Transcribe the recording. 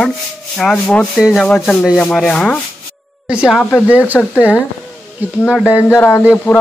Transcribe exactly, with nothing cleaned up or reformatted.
आज बहुत तेज़ हवा चल रही है हमारे यहाँ। इस यहाँ पे देख सकते हैं कितना डेंजर आंधी, पूरा।